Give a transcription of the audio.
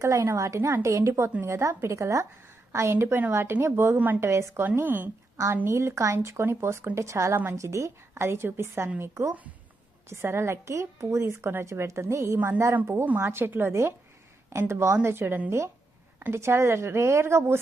పిడకలైన వాటిని, అంటే ఎండిపోతుంది కదా పిడకల, ఆ ఎండిపోయిన వాటిని భోగిమంట వేసుకొని ఆ నీళ్లు కాయించుకొని పోసుకుంటే చాలా మంచిది. అది చూపిస్తాను మీకు. చూసారా, లక్కీ పువ్వు తీసుకొని వచ్చి పెడుతుంది. ఈ మందారం పువ్వు మా చెట్లోదే, ఎంత బాగుందో చూడండి. అంటే చాలా రేర్గా.